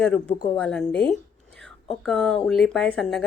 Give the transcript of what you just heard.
రుబ్బుకోవాలండి. ఒక ఉల్లిపాయ సన్నగా.